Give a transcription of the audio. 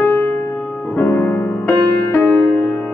(no speech)